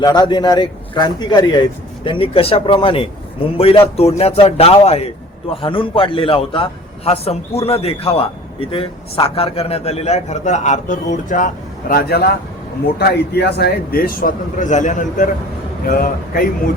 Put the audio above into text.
लढा देणारे क्रांतिकारी आहेत, त्यांनी कशाप्रमाणे मुंबईला तोडण्याचा डाव आहे तो हाणून पाडलेला होता, हा संपूर्ण देखावा इथे साकार करण्यात आलेला आहे. खरं तर आर्थर रोडच्या राजाला मोठा इतिहास आहे. देश स्वातंत्र्य झाल्यानंतर काही मोजक्या